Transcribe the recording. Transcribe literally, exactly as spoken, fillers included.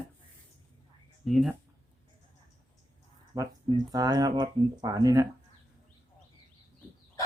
นี้นะ วัดมุมซ้ายครับวัดมุมขวานี่นะ